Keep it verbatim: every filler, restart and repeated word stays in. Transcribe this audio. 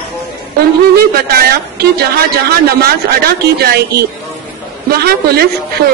उन्होंने बताया कि जहां जहां नमाज अदा की जाएगी, वहां पुलिस फोर्स।